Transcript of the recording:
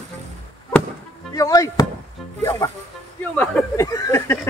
Yung oy. Yung ba? Yung ba?